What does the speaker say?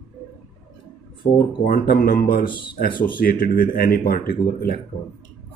Four quantum numbers associated with any particular electron.